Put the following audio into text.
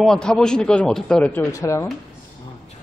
동안 타보시니까 좀 어떻다 그랬죠, 이 차량은?